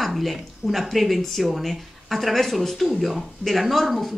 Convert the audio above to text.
Una prevenzione attraverso lo studio della normofunzione.